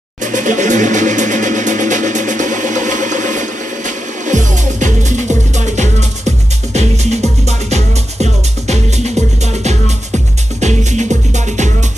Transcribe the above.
Yo, let me see you work your body, girl. Let me see you work your body, girl. Yo, let me see you work your body, girl. Let me see you work your body, girl.